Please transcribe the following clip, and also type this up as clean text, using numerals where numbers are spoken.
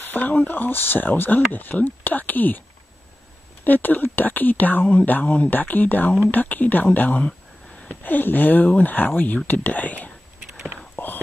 Found ourselves a little ducky. Little ducky down, down, ducky down, ducky down, down. Hello, and how are you today?